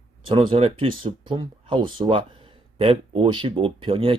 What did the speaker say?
전원생활의 필수품 하우스와 155평의